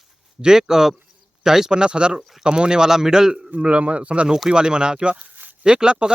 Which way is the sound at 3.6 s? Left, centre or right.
Right.